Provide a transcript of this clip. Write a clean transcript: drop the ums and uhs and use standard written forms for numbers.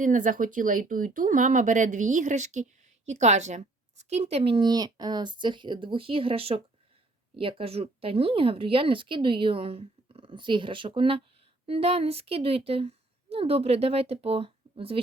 Дитина захотіла і ту, і ту, мама бере дві іграшки і каже: "Скиньте мені з цих двох іграшок". Я кажу: "Та ні, — говорю, — я не скидую з іграшок". Вона: "Да, не скидуєте. Ну, добре, давайте по